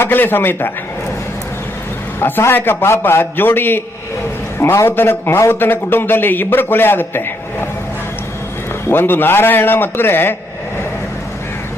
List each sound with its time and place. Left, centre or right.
0.0 s a man's voice: left
2.5 s a man's voice: left
8.9 s a man's voice: left